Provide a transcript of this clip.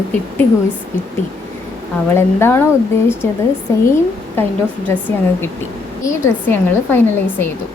കിട്ടി ഗോയ്സ്, കിട്ടി. അവളെന്താണോ ഉദ്ദേശിച്ചത് same kind of dress ഞങ്ങൾക്ക് കിട്ടി. ഈ ഡ്രസ്സ് ഞങ്ങൾ ഫൈനലൈസ് ചെയ്തു.